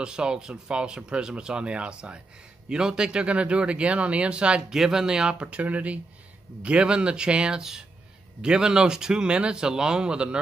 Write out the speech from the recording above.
Assaults and false imprisonments on the outside. You don't think they're going to do it again on the inside, given the opportunity, given the chance, given those 2 minutes alone with a nurse?